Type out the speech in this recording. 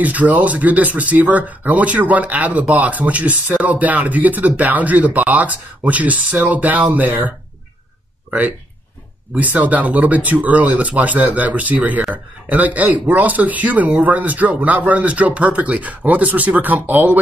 These drills, if you're this receiver, I don't want you to run out of the box. I want you to settle down. If you get to the boundary of the box, I want you to settle down there, right? We settled down a little bit too early. Let's watch that receiver here. And like, hey, we're also human when we're running this drill. We're not running this drill perfectly. I want this receiver to come all the way.